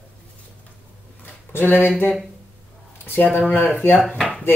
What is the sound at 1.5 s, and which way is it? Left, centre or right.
Speech, left.